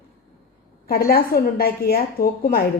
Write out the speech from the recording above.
കടലാസ് കൊണ്ടുണ്ടാക്കിയ തോക്കുമായിരുന്നു.